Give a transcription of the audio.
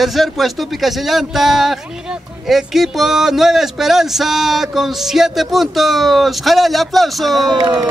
Tercer puestopi kashallantaq equipo Nueva Esperanza con 7 puntos. ¡Jallalla, aplauso!